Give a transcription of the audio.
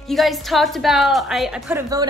You guys talked about, I put a vote